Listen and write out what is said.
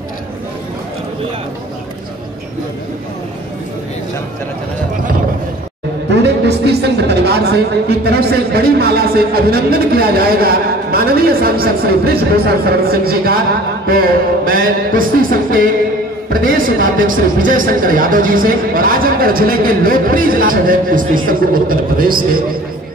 पूरे कुश्ती संघ परिवार से की तरफ से बड़ी माला से अभिनंदन किया जाएगा माननीय सांसद श्री बृजभूषण शरण सिंह जी का। तो मैं कुश्ती संघ के प्रदेश उपाध्यक्ष श्री विजय शंकर यादव जी से और आजमगढ़ जिले के लोकप्रिय जिला है कुश्ती संघ उत्तर प्रदेश के।